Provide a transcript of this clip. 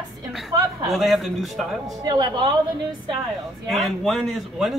In the clubhouse. Will they have the new styles? They'll have all the new styles, yeah. And when is